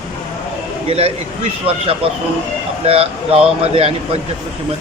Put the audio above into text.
गेल्या 21 वर्षापासून आपल्या गावामध्ये आणि पंचकृषीमध्ये.